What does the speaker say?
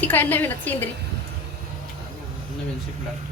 ती काय नवीनच इंद्री. नवीन शिकला.